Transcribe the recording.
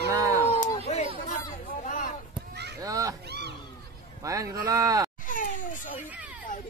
Nah. Ya. Main gitu lah.